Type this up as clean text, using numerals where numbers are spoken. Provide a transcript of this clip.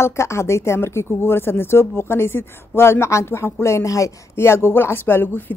Hadday tahay markii kugu horeysaadna soo buuqanaysid, walaal macaant, waxaan ku leenahay yaa gogol cas baa lagu.